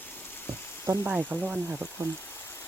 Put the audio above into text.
ตอนบ่ายก็ร้อนค่ะทุกคน